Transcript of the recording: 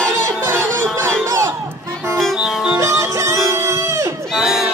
¡Todo el mundo! ¡Rochi!